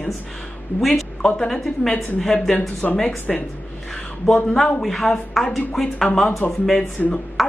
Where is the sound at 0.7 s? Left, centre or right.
Centre.